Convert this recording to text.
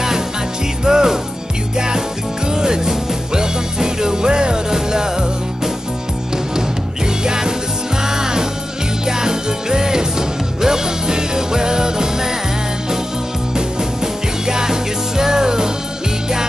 Machismo, you got the goods. Welcome to the world of love. You got the smile, you got the grace. Welcome to the world of man. You got your soul, we got.